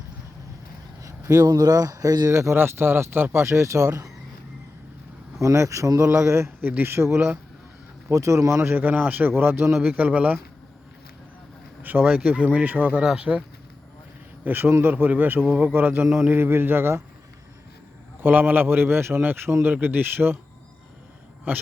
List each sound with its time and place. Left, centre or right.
1.0 s speech: right
2.3 s speech: right
5.4 s speech: right
6.6 s speech: right
8.1 s speech: right
8.6 s a man's voice: right
9.8 s a man's voice: right
11.8 s a man's voice: right
13.0 s speech: centre
14.4 s a man's voice: right
18.2 s a man's voice: right